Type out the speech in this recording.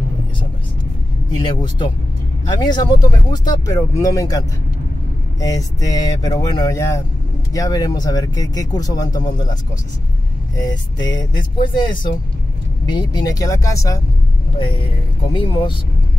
Esa no es. Y le gustó. A mí esa moto me gusta, pero no me encanta. Pero bueno, ya veremos a ver qué curso van tomando las cosas. Después de eso, vine aquí a la casa, comimos.